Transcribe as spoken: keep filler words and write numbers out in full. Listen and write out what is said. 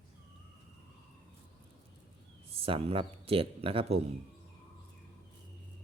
สำหรับ เจ็ด นะครับผม